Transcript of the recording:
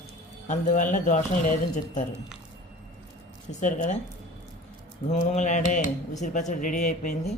అందువల్ల దోషం లేదని చెప్తారు. చూసారు కదా, గుమగుమలాడే ఉసిరి పచ్చడి రెడీ అయిపోయింది.